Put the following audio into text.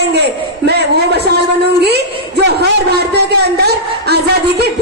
मैं वो मशाल बनूंगी जो हर भारतीय के अंदर आजादी की।